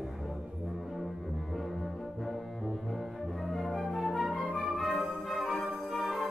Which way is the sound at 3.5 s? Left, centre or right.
Centre.